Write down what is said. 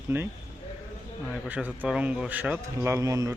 নেই। আর এপাশে আছে তরঙ্গ 7, লালমোহন।